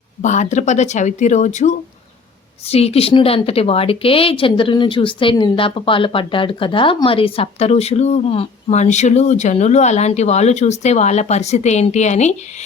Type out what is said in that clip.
భాద్రపద చవితి రోజు శ్రీకృష్ణుడు అంతటి వాడికే చంద్రుని చూస్తే నిందాపపాలు పడ్డాడు కదా, మరి సప్త ఋషులు, మనుషులు, జనులు అలాంటి వాళ్ళు చూస్తే వాళ్ళ పరిస్థితి ఏంటి అని.